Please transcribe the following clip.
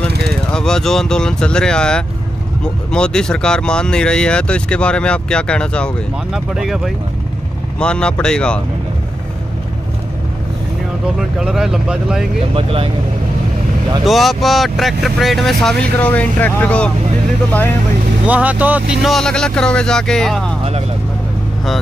के अब जो आंदोलन चल रहा है, मोदी सरकार मान नहीं रही है, तो इसके बारे में आप क्या कहना चाहोगे? मानना पड़ेगा भाई। मानना पड़ेगा। आंदोलन चल रहा है, लंबा चलाएंगे। लंबा चलाएंगे। तो आप ट्रैक्टर परेड में शामिल करोगे इन ट्रैक्टर को? इसलिए तो लाए हैं भाई। वहाँ तो तीनों अलग अलग करोगे जाके? हाँ, अलग अलग। हाँ।